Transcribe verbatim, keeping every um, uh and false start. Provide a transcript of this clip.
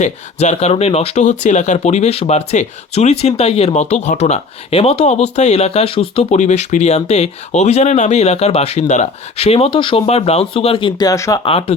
যার কারণে নষ্ট হচ্ছে এলাকার পরিবেশ, বাড়ছে চুরি ছিনতাইয়ের মতো ঘটনা। এমতো অবস্থায় এলাকায় সুস্থ পরিবেশ ফিরিয়ে আনতে অভিযানে নামে এলাকার বাসিন্দারা। সেই মতো সোমবার ব্রাউন সুগার কিনতে আসা আট।